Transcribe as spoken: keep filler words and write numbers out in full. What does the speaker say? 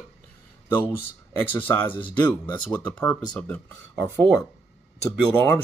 Those exercises do. That's what the purpose of them are for, to build arm.